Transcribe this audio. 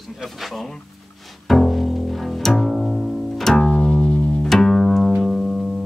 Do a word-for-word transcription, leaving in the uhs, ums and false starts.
An Epiphone.